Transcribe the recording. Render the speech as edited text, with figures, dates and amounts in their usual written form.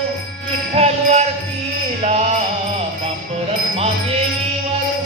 विठ्ठल आरतीला, बाप रखमा देवी.